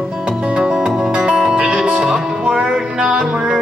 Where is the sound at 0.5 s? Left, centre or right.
Centre.